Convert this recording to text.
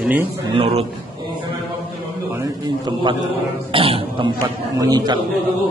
Ini menurut ini tempat mengikat.